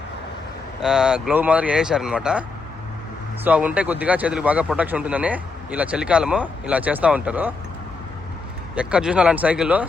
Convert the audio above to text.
Glove మాదిరిగా వేసారనమాట. So అవి ఉంటే కొద్దిగా చేతులకు బాగా ప్రొటెక్షన్ ఉంటుందని ఇలా చలికాలము ఇలా చేస్తూ ఉంటారు. ఎక్కడ చూసినా అలాంటి సైకిళ్ళు.